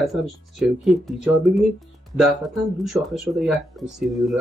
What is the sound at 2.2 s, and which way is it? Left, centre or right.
Speech, centre.